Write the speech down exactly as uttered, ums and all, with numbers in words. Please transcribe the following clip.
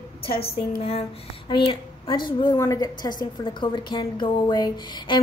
Testing, man. I mean, I just really want to get testing for the COVID can go away. And